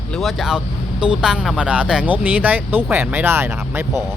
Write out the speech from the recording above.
หรือว่าจะเอาตู้ตั้งธรรมดา แต่งบนี้ได้ตู้แขวนไม่ได้นะครับ ไม่พอ